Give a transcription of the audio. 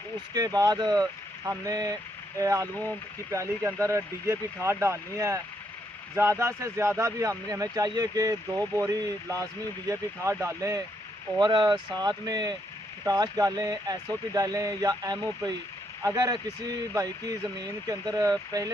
उसके बाद हमने आलूओं की प्याली के अंदर DAP खाद डालनी है। ज़्यादा से ज़्यादा भी हमें चाहिए कि 2 बोरी लाजमी DAP खाद डालें और साथ में पोटाश डालें, SOP डालें या MOP। अगर किसी भाई की ज़मीन के अंदर पहले।